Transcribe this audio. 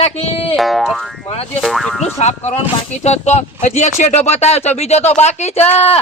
નાખી. મારા જે કેટલું સાફ કરવાનું બાકી છે, તો હજી એક શેઠો બતાવ્યો છે, બીજો તો બાકી છે.